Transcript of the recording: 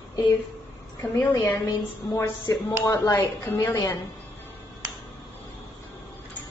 If chameleon means more like chameleon.